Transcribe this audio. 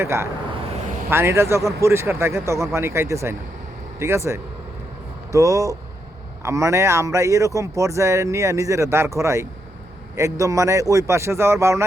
খায়। পানিটা যখন পরিষ্কার থাকে তখন পানি খাইতে চায় না, ঠিক আছে? তো মানে আমরা এরকম পর্যায়ে নিয়ে নিজেরা দাঁড় করাই, একদম মানে ওই পাশে যাওয়ার ভাবনা।